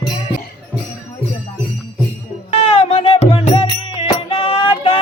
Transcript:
मने पंढरीनाथ.